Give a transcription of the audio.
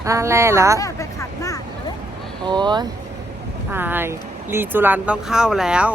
หน้าแร่แล้ว แม่ไปขัดหน้า โอ้ย ตายลีจุรันต้องเข้าแล้ว